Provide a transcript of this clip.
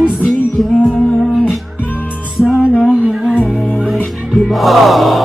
Siya sa lahat.